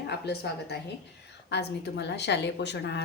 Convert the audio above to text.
आपलं स्वागत आहे. आज मी तुम्हाला शालेय पोषण आहार.